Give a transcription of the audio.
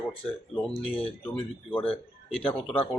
করছে, লোন নিয়ে জমি বিক্রি করে, এটা কতটা।